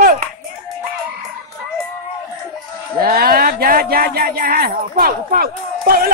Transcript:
Ya, ya, ya, ya, ya. Pau, pau, pau.